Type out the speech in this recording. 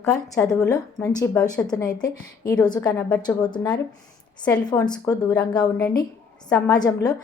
చదువులో మంచి భవిష్యత్తునైతే ఈరోజు కనబరచబోతున్నారు. సెల్ ఫోన్స్కు దూరంగా ఉండండి. సమాజంలో.